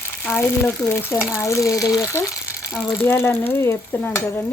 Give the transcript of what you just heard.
ఆయిల్లోకి వేసాను. ఆయిల్ వేడయ్యాక ఆ వడియాలు అనేవి వేపుతున్నాను చూడండి.